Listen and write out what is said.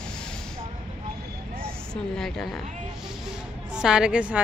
सनलाइटर है सारे के सारे।